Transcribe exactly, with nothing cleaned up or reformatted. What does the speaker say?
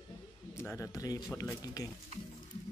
Nggak ada tripod lagi, geng.